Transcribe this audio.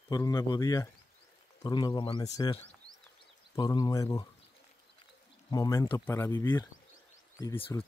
Por un nuevo día, por un nuevo amanecer, por un nuevo momento para vivir y disfrutar.